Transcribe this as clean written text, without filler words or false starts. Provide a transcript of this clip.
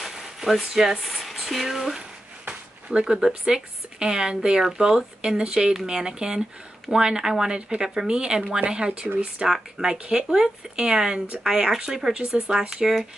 Was just two liquid lipsticks, and they are both in the shade Mannikin. One I wanted to pick up for me and one I had to restock my kit with, and I actually purchased this last year.